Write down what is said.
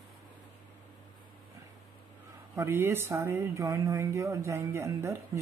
और ये सारे ज्वाइन होंगे और जाएंगे अंदर।